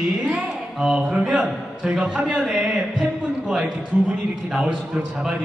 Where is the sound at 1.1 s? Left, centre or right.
Centre.